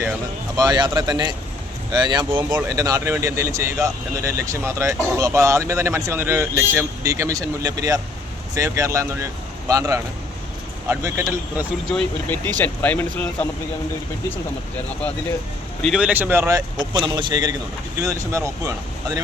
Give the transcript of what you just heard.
അപ്പോൾ ആ യാത്ര തന്നെ ഞാൻ പോകുമ്പോൾ എന്റെ നാടിന് വേണ്ടി എന്തെങ്കിലും ചെയ്യുക എന്നൊരു ലക്ഷ്യം മാത്രമേ ഉള്ളൂ. അപ്പോൾ ആദ്യമേ തന്നെ മനസ്സിൽ വന്നൊരു ലക്ഷ്യം ഡീകമ്മീഷൻ മുല്ലപ്പെരിയാർ സേവ് കേരള എന്നൊരു ബാനറാണ്. അഡ്വക്കേറ്റ് റസൂൽ ജോയ് ഒരു പെറ്റീഷൻ പ്രൈം മിനിസ്റ്ററിന് സമർപ്പിക്കാൻ വേണ്ടി ഒരു പെറ്റീഷൻ സമർപ്പിച്ചായിരുന്നു. അപ്പോൾ അതിൽ ഒരു 20 ലക്ഷം പേരുടെ ഒപ്പ് നമ്മൾ ശേഖരിക്കുന്നുണ്ട്. 20 ലക്ഷം പേരുടെ ഒപ്പ് വേണം. അതിന്.